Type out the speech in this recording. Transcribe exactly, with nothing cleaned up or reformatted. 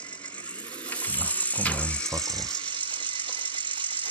Ach, come on, fuck off.